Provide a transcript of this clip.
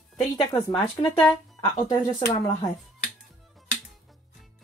který takhle zmáčknete a otevře se vám lahev.